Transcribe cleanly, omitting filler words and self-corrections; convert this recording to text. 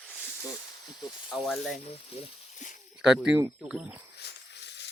Untuk awalan tu lah. Starting. YouTube lah.